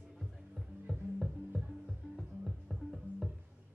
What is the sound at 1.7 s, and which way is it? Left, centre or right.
Music, centre.